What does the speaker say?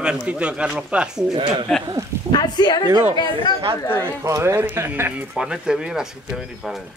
Albertito de Carlos Paz. Así, ahora te va a caer el rótulo, Dejate de joder y ponete bien, así te venís para allá.